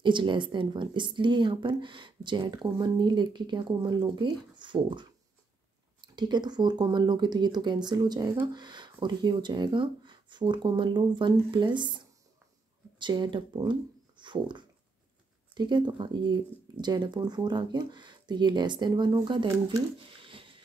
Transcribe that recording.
Is less than 1, इसलिए यहाँ पर जेड कॉमन नहीं लेके क्या कॉमन लोगे, 4। ठीक है, तो 4 कॉमन लोगे तो ये तो कैंसिल हो जाएगा और ये हो जाएगा 4 कॉमन लो 1 plus Z upon 4। ठीक है, तो ये Z upon 4 आ गया, तो ये लेस देन 1 होगा। Then we.